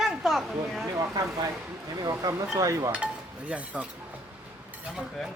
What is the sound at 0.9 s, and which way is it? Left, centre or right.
Speech, right.